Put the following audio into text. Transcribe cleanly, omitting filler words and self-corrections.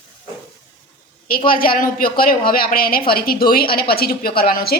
એકવાર જારનો ઉપયોગ કર્યો, હવે આપણે એને ફરીથી ધોઈ અને પછી જ ઉપયોગ કરવાનો છે.